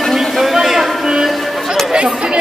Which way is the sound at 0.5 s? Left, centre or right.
Centre.